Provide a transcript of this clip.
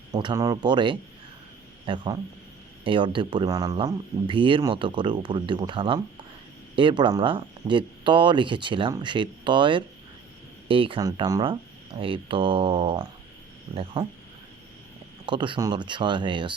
উঠানোর পরে দেখো এই অর্ধেক পরিমাণ আনলাম, ভি এর মতো করে উপরের দিকে উঠালাম। এরপর আমরা যে ত লিখেছিলাম সেই তয়ের এইখানটা আমরা এই ত, দেখো কত সুন্দর 6 হয়ে গেছে।